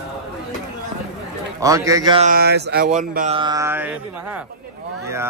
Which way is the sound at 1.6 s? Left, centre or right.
Centre.